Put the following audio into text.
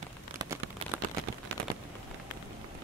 (no speech)